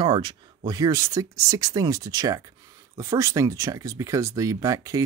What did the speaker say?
Charge? Well, here's six things to check. The first thing to check is because the back case